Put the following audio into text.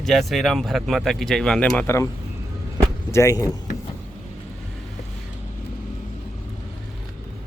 జై శ్రీరామ్, భరత్ మాతాకి జై, వందే మాతరం, జై హింద్.